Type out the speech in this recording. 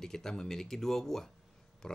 Jadi kita memiliki dua buah.